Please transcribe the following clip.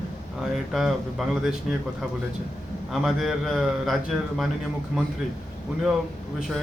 এটা বাংলাদেশ নিয়ে কথা বলেছে। আমাদের রাজ্যের মাননীয় মুখ্যমন্ত্রী উনিও বিষয়ে।